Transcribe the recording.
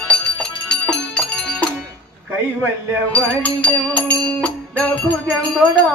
ಕೈವಲ್ಯ ವರಿಗೆಂದಕುದೆಂದೊಡ.